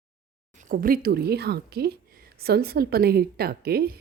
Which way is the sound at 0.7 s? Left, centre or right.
Right.